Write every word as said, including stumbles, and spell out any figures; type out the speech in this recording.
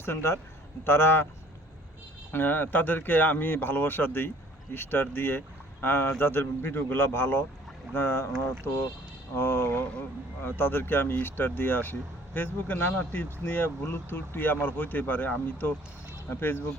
Centre, তারা তাদেরকে আমি ভালোবাসা দিই স্টার দিয়ে। যাদের ভিডিওগুলো ভালো, তো তাদেরকে আমি স্টার দিয়ে আসি। ফেসবুকে নানা টিপস নিয়ে ভুল ত্রুটি আমার হইতে পারে, আমি তো ফেসবুক।